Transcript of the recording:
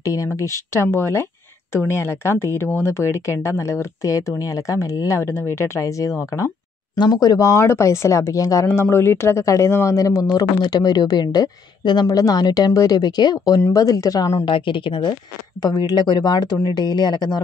നമുക്ക് ഇഷ്ടം പോലെ തുണി അലക്കാം. തീരുമോന്ന് പേടിക്കേണ്ട, നല്ല വൃത്തിയായി തുണി അലക്കാം. എല്ലാവരും ഒന്ന് വീട്ടിൽ ട്രൈ ചെയ്ത് നോക്കണം. നമുക്കൊരുപാട് പൈസ ലാഭിക്കാം. കാരണം നമ്മൾ 1 ലിറ്ററൊക്കെ കടയിൽ നിന്ന് വാങ്ങുന്നതിന് 300-350 രൂപയുണ്ട്. ഇത് നമ്മൾ 450 രൂപയ്ക്ക് 9 ലിറ്ററാണ് ഉണ്ടാക്കിയിരിക്കുന്നത്. അപ്പോൾ വീട്ടിലൊക്കെ ഒരുപാട് തുണി ഡെയിലി അലക്കുന്നവർക്ക്.